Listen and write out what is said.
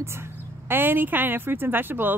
Any kind of fruits and vegetables.